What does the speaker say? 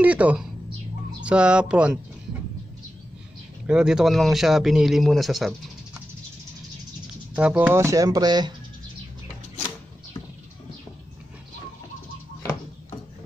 Dito sa front. Pero dito ko na lang siya pinili muna sa sub. Tapos syempre